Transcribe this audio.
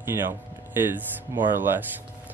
you know, is more or less.